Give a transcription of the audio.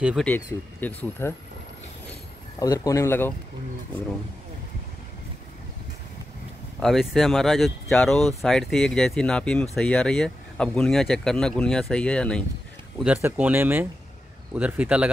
6 feet एक सूत है। अब उधर कोने में लगाओ, उधर। अब इससे हमारा जो चारों साइड थी एक जैसी नापी में सही आ रही है। अब गुनिया चेक करना, गुनिया सही है या नहीं। उधर से कोने में उधर फीता लगा।